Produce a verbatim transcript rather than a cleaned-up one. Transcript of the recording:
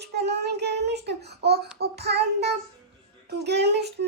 Ben onu görmüştüm. O, o panda görmüştüm.